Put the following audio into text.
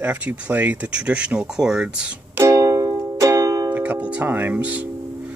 After you play the traditional chords a couple times,